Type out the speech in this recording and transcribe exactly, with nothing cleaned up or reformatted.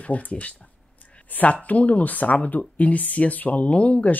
Conquista. Saturno no sábado inicia sua longa